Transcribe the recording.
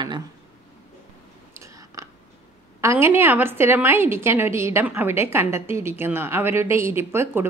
അങ്ങനെ അവർ സ്ഥിരമായി ഇരിക്കാൻ ഒരു ഇടം അവിടെ കണ്ടെത്തിയിരിക്കുന്നു. അവരുടെ ഇരിപ്പ്.